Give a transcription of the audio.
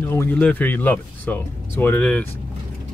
You know, when you live here, you love it. So it's what it is.